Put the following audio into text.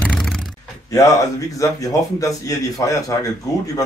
Ja, also wie gesagt, wir hoffen, dass ihr die Feiertage gut